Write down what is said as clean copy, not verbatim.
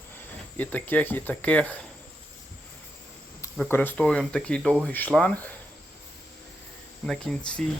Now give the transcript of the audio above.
І таких, і таких. Використовуємо такий довгий шланг. На кінці.